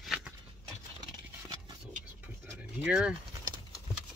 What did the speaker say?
So we'll just put that in here.